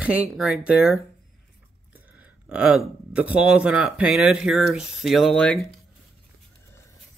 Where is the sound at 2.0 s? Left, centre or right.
Centre.